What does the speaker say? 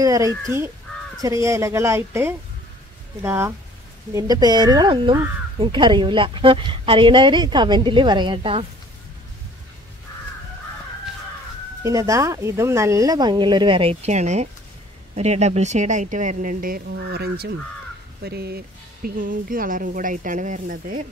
Variety ചെറിയ ഇലകളായിട്ട് ഇതാ. ഇതിന്റെ പേരുകളൊന്നും എനിക്കറിയൂല, അറിയണവർ കമൻറ്റിൽ പറയാട്ടാ. പിന്നെ ഇതാ ഇതും നല്ല ഭംഗിയുള്ളൊരു വെറൈറ്റിയാണ്. ഒരു ഡബിൾ ഷെയ്ഡായിട്ട് വരുന്നുണ്ട്. ഓറഞ്ചും ഒരു പിങ്ക് കളറും കൂടെ ആയിട്ടാണ് വരുന്നത്.